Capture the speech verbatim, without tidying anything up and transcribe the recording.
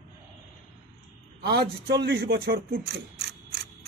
আজ চল্লিশ বছর পূর্তি।